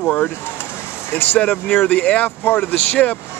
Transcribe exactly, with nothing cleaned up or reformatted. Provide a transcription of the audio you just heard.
Instead of near the aft part of the ship.